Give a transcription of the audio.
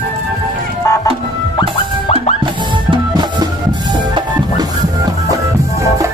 (no speech)